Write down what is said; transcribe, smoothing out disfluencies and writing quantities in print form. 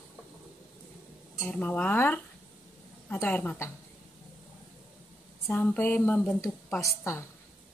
Air mawar atau air matang sampai membentuk pasta.